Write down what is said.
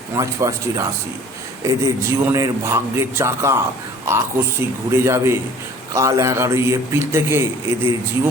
পাঁচটি রাশি। এদের জীবনের ভাগ্যের চাকা আকস্মিক ঘুরে যাবে। কাল 11ই এপ্রিল থেকে এদের জীবন।